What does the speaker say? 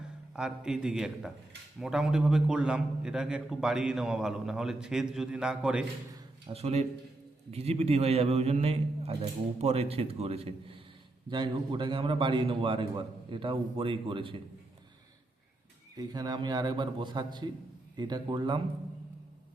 আর এইদিকে একটা। মোটামুটিভাবে করলাম। এটাকে একটু বাড়িয়ে নেওয়া ভালো, নাহলে ছেদ যদি না করে আসলে ঘিজিপিটি হয়ে যাবে, ওই জন্যেই। আর দেখো উপরে ছেদ করেছে। যাই হোক, ওটাকে আমরা বাড়িয়ে নেবো আরেকবার। এটা উপরেই করেছে। এইখানে আমি আরেকবার বসাচ্ছি, এটা করলাম।